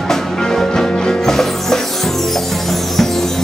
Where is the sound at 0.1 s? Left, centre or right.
Centre.